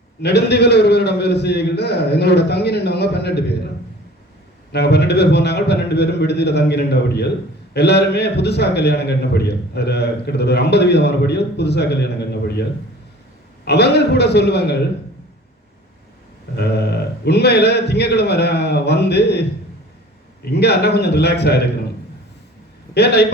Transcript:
நெடுந்தீவில் ஒருவரிடம் வேலை செய்யல எங்களோட தங்கி நின்றவங்க 12 பேர். நாங்கள் 12 பேர் போனாங்க. 12 பேரும் விடுதியில் தங்கி நின்றபடியல் எல்லாருமே புதுசாக கல்யாணம் கட்டினபடியல். அதில் கிட்டத்தட்ட 50% படியல் புதுசாக கல்யாணம் கட்டினபடியல். அவங்க கூட சொல்லுவாங்க, உண்மையில திங்கக்கிழமை வந்து இங்க அண்ணா கொஞ்சம் ரிலாக்ஸாக இருக்கணும். ஏன்னா.